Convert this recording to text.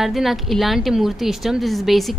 నాకు ఇలాంటి మూర్తి ఇష్టం. This is basic.